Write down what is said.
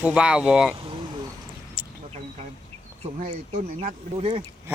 ผู้บ่าวบอก รู้อยู่ว่าใครเป็นใครส่งให้ต้นไอ้นัทไปดูดิ